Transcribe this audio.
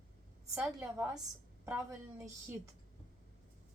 Це для вас правильний хід.